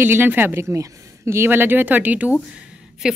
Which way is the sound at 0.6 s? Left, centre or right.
Right.